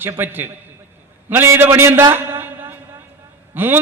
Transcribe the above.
പറ്റ്. നിങ്ങൾ ചെയ്ത പണി എന്താ? 3